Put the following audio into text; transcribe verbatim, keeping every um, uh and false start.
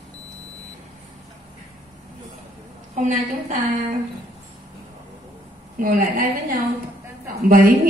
Hôm nay chúng ta ngồi lại đây với nhau và ý nghĩa.